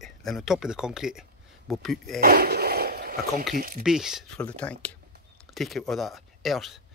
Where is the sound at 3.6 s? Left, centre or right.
Right.